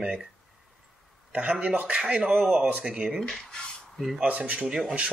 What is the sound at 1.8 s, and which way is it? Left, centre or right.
Speech, right.